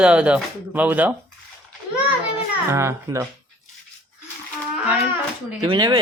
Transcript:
দাও দাও বাবু দাও। হ্যাঁ দাও। তুমি নেবে?